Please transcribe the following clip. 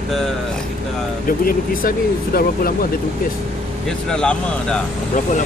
Kita Dia punya lukisan ni sudah berapa lama dia lukis? Dia sudah lama dah. Berapa lama?